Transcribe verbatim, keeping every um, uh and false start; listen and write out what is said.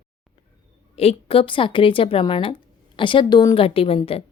एक कप साखरेच्या प्रमाणात अशा दोन गाठी बनतात.